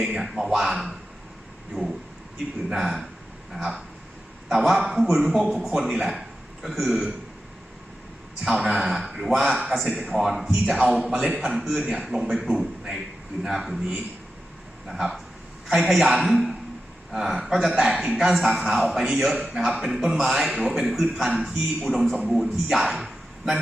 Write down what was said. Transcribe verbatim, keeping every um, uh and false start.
เนี่ยมาวาง อยู่ที่ผืนนานะครับ แต่ว่าผู้บริโภคทุกคนนี่แหละ ก็คือ ชาวนาหรือว่าเกษตรกรที่จะเอาเมล็ดพันธุ์พืชเนี่ยลงไปปลูกในผืนนาผืนนี้ นะครับ ใครขยัน อ่าก็จะแตกกิ่งก้านสาขาออกไปเยอะๆนะครับ เป็นต้นไม้หรือว่าเป็นพืชพันธุ์ที่อุดมสมบูรณ์ที่ใหญ่ นั่น